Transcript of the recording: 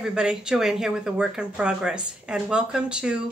Everybody, Joanne here with a work in progress, and welcome to